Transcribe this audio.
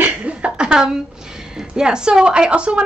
Yeah, so I also want